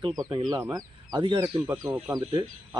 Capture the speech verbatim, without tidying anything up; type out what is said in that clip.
மக்கள் பக்கம் இல்லாமல் அதிகாரத்தின் பக்கம் உட்காந்துட்டு.